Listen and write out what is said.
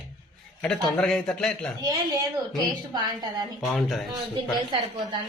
అంటే తొందరగా అయితే ఎట్లా? ఏ లేదు, టేస్ట్ బాగుంటదని. బాగుంటది. దీంట్లో సరిపోతుంది.